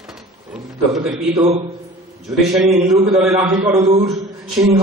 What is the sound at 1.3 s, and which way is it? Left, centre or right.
Speech, right.